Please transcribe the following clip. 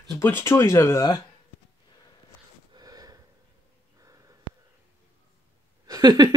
There's a bunch of toys over there.